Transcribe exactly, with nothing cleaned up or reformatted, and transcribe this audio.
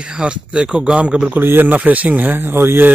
और देखो गांव के बिल्कुल ये नफे सिंह है और ये।